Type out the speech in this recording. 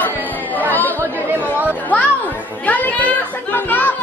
Yeah, they called your name a while. Wow! Galing kay Houston pa to!